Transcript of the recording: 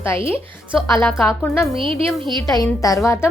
So అలా కాకుండా medium heat అయిన తర్వాత.